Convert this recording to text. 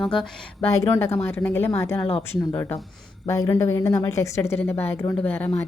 നമുക്ക് ബാക്ക്ഗ്രൗണ്ടൊക്കെ മാറ്റണമെങ്കിൽ മാറ്റാനുള്ള ഓപ്ഷൻ ഉണ്ട് കേട്ടോ. ബാക്ക്ഗ്രൗണ്ട് വീണ്ടും നമ്മൾ ടെക്സ്റ്റ് അടിച്ചിട്ട് ബാക്ക്ഗ്രൗണ്ട് വേറെ.